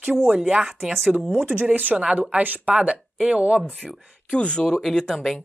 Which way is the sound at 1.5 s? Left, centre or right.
Right.